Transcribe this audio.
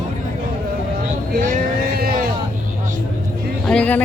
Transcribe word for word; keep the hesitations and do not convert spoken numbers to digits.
আর এখানে।